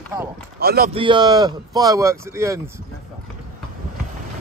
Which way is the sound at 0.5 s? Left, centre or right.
Right.